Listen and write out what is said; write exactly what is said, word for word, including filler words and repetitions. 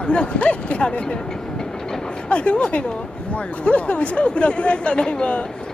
フラフラやってあれ。あれうまいの？うまいよ。これもじゃフラフラやったな今。